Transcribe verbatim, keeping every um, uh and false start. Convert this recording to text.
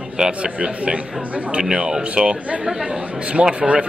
That's a good thing to know. So, smartphone.